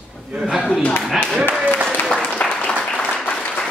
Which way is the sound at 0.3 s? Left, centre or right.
Centre.